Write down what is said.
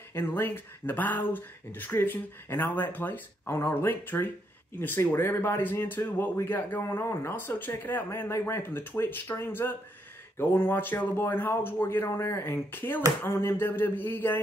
In the links, in the bios, and descriptions, and all that place on our link tree. You can see what everybody's into, what we got going on, and also check it out, man. They ramping the Twitch streams up. Go and watch Yellow Boy and Hogswar get on there and kill it on them WWE games.